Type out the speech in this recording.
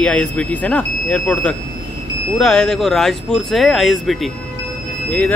ISBT से ना airport तक पूरा है। देखो राजपुर से ISBT, ये इधर।